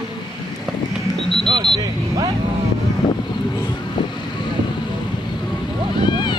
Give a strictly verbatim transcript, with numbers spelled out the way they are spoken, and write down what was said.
No, what?